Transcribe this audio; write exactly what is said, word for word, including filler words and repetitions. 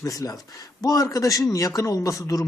Lazım. Bu arkadaşın yakın olması durumu.